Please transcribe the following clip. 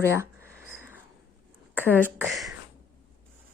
Buraya. 40.